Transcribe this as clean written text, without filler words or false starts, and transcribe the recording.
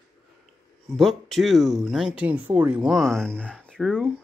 Book 2, 1941 through